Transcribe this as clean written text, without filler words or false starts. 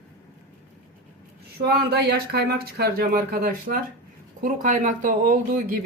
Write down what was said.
Şu anda yaş kaymak çıkaracağım arkadaşlar. Kuru kaymakta olduğu gibi.